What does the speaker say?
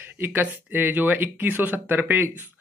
जो है 2170 पे।